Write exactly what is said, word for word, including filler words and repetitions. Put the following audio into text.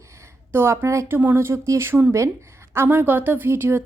তো আপনারা একটু মনোযোগ দিয়ে শুনবেন। আমার গত ভিডিও।